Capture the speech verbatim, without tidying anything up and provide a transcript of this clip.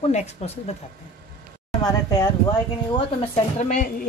Next process बताते हैं। हमारा तैयार हुआ है कि नहीं हुआ, तो मैं सेंटर में।